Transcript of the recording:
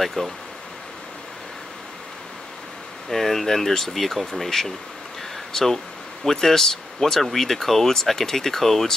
And then there's the vehicle information. So with this, once I read the codes, I can take the codes.